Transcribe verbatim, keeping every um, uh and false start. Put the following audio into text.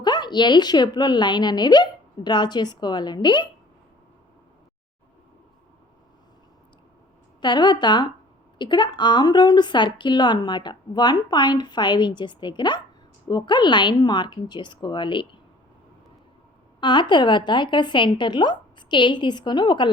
ఒక ఎల్ షేప్లో లైన్ అనేది డ్రా చేసుకోవాలండి. తర్వాత ఇక్కడ ఆర్మ్ రౌండ్ సర్కిల్లో అనమాట one point five inches దగ్గర ఒక లైన్ మార్కింగ్ చేసుకోవాలి. ఆ తర్వాత ఇక్కడ సెంటర్లో స్కేల్ తీసుకొని ఒక.